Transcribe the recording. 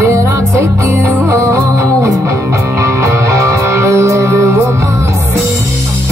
And I'll take you home. Well, every woman.